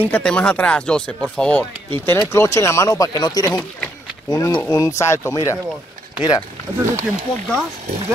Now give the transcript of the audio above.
Híncate más atrás, Joseph, por favor. Y ten el cloche en la mano para que no tires un salto, mira. Mira. Ese es el tiempo gas.